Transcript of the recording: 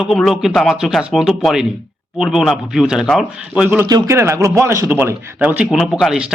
এরকম লোক কিন্তু আমার চোখে আজ পর্যন্ত পড়েনি, পড়বেও না ফিউচারে, কারণ ওইগুলো কেউ কেনে না, ওগুলো বলে, শুধু বলে। তাই বলছি কোনো প্রকার।